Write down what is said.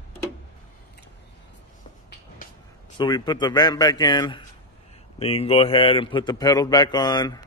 So we put the vent back in. Then you can go ahead and put the pedals back on.